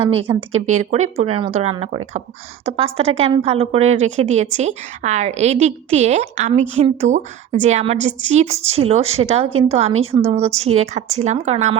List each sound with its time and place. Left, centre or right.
0.1 s a woman's voice: right